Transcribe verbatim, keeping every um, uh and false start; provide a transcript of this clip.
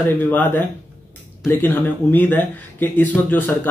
विवाद है, लेकिन हमें उम्मीद है कि इस वक्त जो सरकार।